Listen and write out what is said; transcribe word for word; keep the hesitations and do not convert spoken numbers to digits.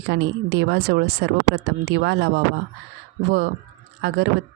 ठिकाणी देवाजवळ सर्वप्रथम दिवा लावावा व अगरबत्ती.